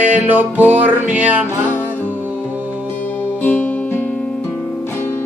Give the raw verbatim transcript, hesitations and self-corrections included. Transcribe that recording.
Por mi amado.